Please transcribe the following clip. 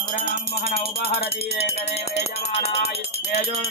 బ్రాహ్మణ ఉపహరతి ఏకదేవ యజమానాయ.